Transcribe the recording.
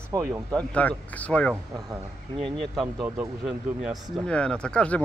Swoją, tak? Tak, swoją. Aha, nie tam do Urzędu Miasta. Nie, no to każdy.